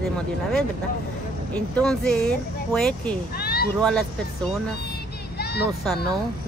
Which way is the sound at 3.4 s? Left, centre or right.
Left.